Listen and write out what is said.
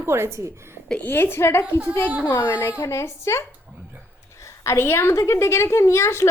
করেছি। তো এই ছেলেটা কিছুতেই ঘুমাবে না, এখানে এসছে। আর এ আমাদেরকে ডেকে ডেকে নিয়ে আসলো।